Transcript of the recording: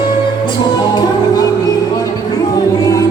ผู้ปกครองนะครับหรือว่าจะเป็นคุณครูนะครับ